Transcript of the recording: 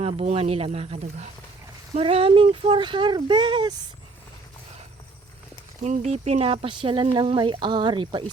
Mga bunga nila, mga kadugo. Maraming for harvest. Hindi pinapasyalan ng may-ari pa.